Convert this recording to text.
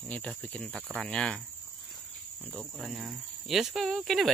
Ini udah bikin takarannya untuk ukurannya. Ya, yes, kini.